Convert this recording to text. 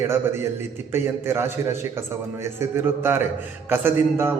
ಎಡಬದಿಯಲ್ಲಿ ತಿಪ್ಪೆಯಂತೆ ರಾಶಿ ರಾಶಿ ಕಸವನ್ನು ಎಸೆದಿರುತ್ತಾರೆ. ಕಸದಿಂದ.